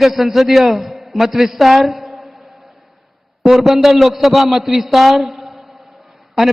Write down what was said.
સંસદીય મત વિસ્તાર, પોરબંદર લોકસભા મત વિસ્તાર અને